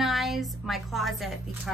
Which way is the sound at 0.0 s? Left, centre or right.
Centre.